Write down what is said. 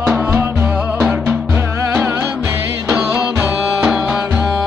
Ümid olunur.